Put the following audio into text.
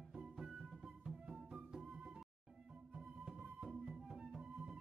(no speech)